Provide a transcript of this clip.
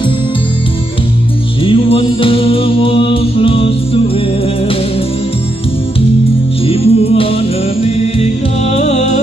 She wondered what clothes to wear. She put on her makeup.